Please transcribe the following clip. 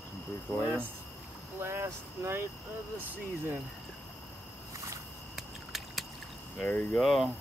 Three quarter. Last night of the season. There you go.